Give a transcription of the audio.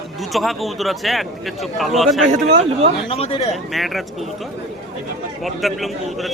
দু চোখা কবুতর আছে, একদিকে চোখ কালো আছে, একদিকে চোখ ম্যাড্রাজ কবুতর, পদ্মা পিলম কবুতর।